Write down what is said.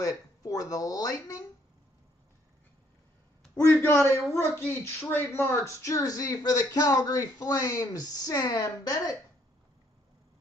For the Lightning. We've got a rookie trademarks jersey for the Calgary Flames, Sam Bennett.